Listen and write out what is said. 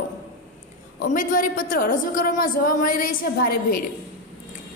ઉમેદવારી પત્રો રજૂ કરવામાં જોવા મળી રહી છે ભારે ભીડ.